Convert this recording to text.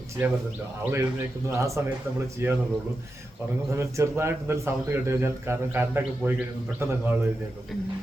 ചെയ്യാൻ പറ്റില്ലല്ലോ. അവൾ എഴുന്നേൽക്കുന്നു, ആ സമയത്ത് നമ്മൾ ചെയ്യാന്നുള്ളൂ. ഉറങ്ങുന്ന സമയത്ത് ചെറുതായിട്ട് എന്തെങ്കിലും സൗണ്ട് കേട്ട് കഴിഞ്ഞാൽ, കാരണം കറണ്ടൊക്കെ പോയി കഴിയുമ്പോൾ പെട്ടെന്ന് ആൾ എഴുന്നേൽക്കും.